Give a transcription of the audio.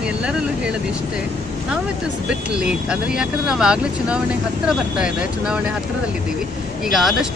ಎಲ್ಲರಲ್ಲೂ ಹೇಳೋದಿಷ್ಟೇ, ನಾವು it is bit late. ಅಂದರೆ ಯಾಕಂದರೆ ನಾವು ಆಗಲೇ ಚುನಾವಣೆ ಹತ್ತಿರ ಬರ್ತಾ ಇದೆ, ಚುನಾವಣೆ ಹತ್ತಿರದಲ್ಲಿದ್ದೀವಿ. ಈಗ ಆದಷ್ಟು.